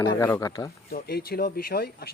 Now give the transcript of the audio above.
11 কাঠা। তো এই ছিল বিষয়।